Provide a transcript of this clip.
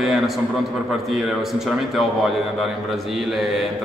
Bene, sono pronto per partire, sinceramente ho voglia di andare in Brasile e entrare.